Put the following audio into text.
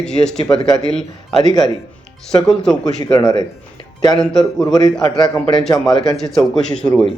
GST पथकातील अधिकारी सखोल चौकशी करणार आहेत. त्यानंतर उर्वरित 18 कंपन्यांच्या मालकांची चौकशी सुरू होईल.